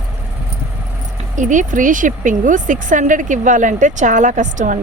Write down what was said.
ఇది free shipping. 600కి ఇవ్వాలంటే చాలా కష్టం అండి.